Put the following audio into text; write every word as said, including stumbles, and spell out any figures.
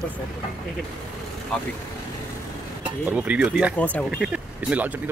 आप ही और वो फ्री भी होती है। है वो। इसमें लाल चटनी।